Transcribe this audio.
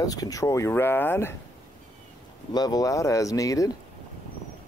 Control your ride, level out as needed.